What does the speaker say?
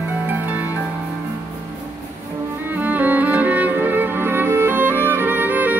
(no speech)